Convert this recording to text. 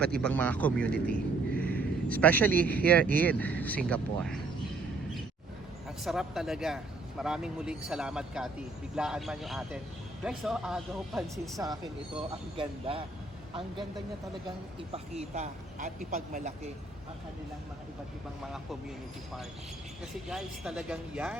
Iba't ibang mga community. Especially here in Singapore. Ang sarap talaga. Maraming muling salamat, Kati. Biglaan man yung atin. Guys, oh, agaw pansin sa akin ito. Ang ganda. Ang ganda niya talagang ipakita at ipagmalaki ang kanilang mga iba't ibang mga community park. Kasi guys, talagang yan.